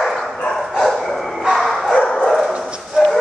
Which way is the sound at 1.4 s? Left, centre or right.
Centre.